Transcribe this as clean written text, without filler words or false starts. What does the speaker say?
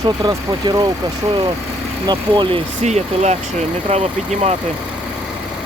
Що транспортировка, що на полі, сіяти легше, не треба піднімати.